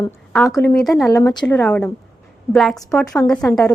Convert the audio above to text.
ఆకుల మీద నల్ల మచ్చలు రావడం, black spot fungus అంటారు.